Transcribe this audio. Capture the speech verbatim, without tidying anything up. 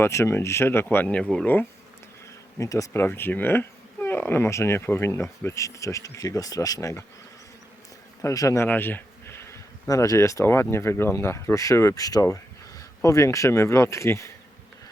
Zobaczymy dzisiaj dokładnie w ulu i to sprawdzimy. No, ale może nie powinno być coś takiego strasznego. Także na razie, na razie jest to ładnie wygląda. Ruszyły pszczoły. Powiększymy wlotki.